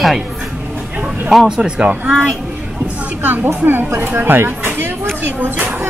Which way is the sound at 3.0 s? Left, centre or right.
Right.